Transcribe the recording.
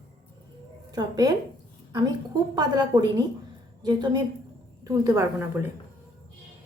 চপের আমি খুব পাতলা করিনি, যেহেতু আমি তুলতে পারবো না বলে।